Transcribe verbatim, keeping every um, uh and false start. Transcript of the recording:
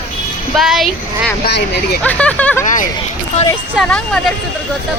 ಬಾಯ್. ಹಾ, ಬಾಯ್ ನಡಿಗೆ, ಬಾಯ್. ಅವ್ರು ಎಷ್ಟು ಚೆನ್ನಾಗಿ ಮಾತಾಡ್ತಿದ್ರು ಗೊತ್ತಾ?